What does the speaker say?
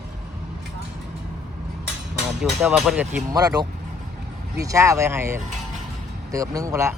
อยู่แต่ว่าเพิ่นก็ถิ่มมรดก วิชาไว้ให้ เติบหนึงพุ่นละ